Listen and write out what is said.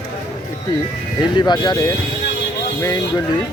এটি হিলি বাজারের মেইন গলি।